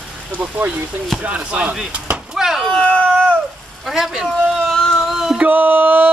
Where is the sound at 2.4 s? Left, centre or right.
Centre.